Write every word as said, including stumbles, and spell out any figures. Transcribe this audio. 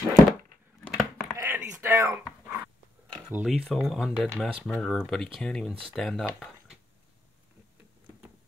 And he's down. Lethal undead mass murderer, but he can't even stand up.